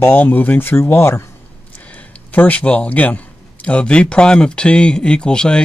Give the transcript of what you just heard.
Ball moving through water. First of all, again, V prime of t equals A.